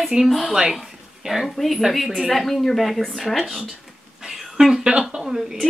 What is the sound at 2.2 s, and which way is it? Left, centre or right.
A woman's voice, centre.